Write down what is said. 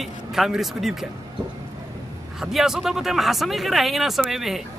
Kaamira isku dhiibka haddii aad soo dalbatay, maxaa samayn karaahay inaan sameeyo mehe?